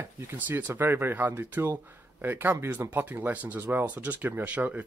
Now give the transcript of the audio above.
You can see it's a very, very handy tool. It can be used in putting lessons as well, so just give me a shout if